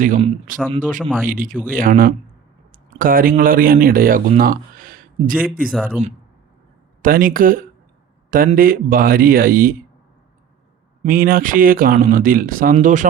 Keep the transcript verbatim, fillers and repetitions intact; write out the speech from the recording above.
അധികം സന്തോഷമായിരിക്കുകയാണ്. കാര്യങ്ങളറിയാൻ ഇടയാകുന്ന J P സാറും തനിക്ക് തന്റെ ഭാര്യയായി മീനാക്ഷിയെ കാണുന്നതിൽ സന്തോഷം.